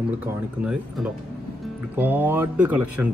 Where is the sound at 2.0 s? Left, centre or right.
Centre.